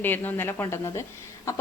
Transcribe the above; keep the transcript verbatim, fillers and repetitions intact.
ഉണ്ടായിരുന്നു ഇന്നലെ കൊണ്ടുവന്നത്. അപ്പോൾ.